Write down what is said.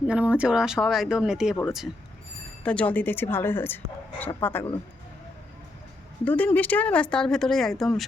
যেন মনে হচ্ছে ওরা সব একদম নেতিয়ে পড়েছে। তা জল দিয়ে দেখছি ভালোই হয়েছে সব পাতাগুলো। দুদিন বৃষ্টি হয় না, ব্যাস তার ভেতরেই একদম।